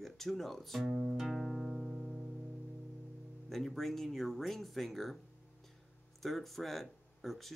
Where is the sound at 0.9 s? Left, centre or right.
Centre.